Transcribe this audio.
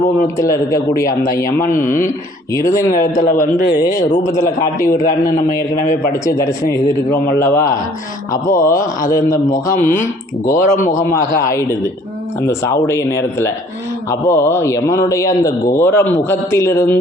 ரூபத்தில் இருக்கக்கூடிய அந்த யமன் இறுதி நேரத்தில் வந்து ரூபத்தில் காட்டி விடுறான்னு நம்ம ஏற்கனவே படித்து தரிசனம் செய்திருக்கிறோம் அல்லவா? அப்போது அது அந்த முகம் கோர முகமாக ஆயிடுது அந்த சாவுடைய நேரத்தில். அப்போது யமனுடைய அந்த கோர முகத்திலிருந்து.